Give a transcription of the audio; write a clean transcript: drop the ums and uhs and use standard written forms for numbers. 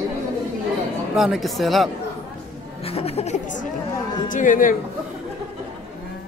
Rana kisel ha.